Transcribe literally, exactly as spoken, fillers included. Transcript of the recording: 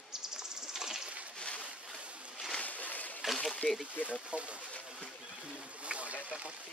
ខ្ញុំហូបចេកតិចទៀតធំ។